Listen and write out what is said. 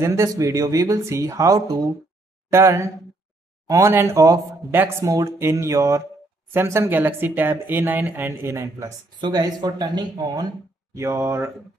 In this video we will see how to turn on and off DeX mode in your Samsung Galaxy Tab A9 and A9 Plus. So guys, for turning on your